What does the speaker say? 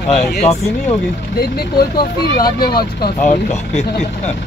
Coffee नहीं होगी? दिन में कोल्ड कॉफी, रात में hot coffee. Hot coffee.